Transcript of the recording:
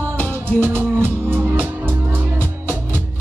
You.